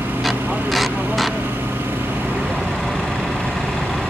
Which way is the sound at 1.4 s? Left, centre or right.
Right.